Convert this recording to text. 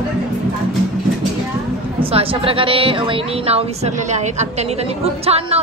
सो अशा प्रकारे वहिनी नाव विसरलेले आहेत. आत्यांनी त्यांनी खूप छान नाव.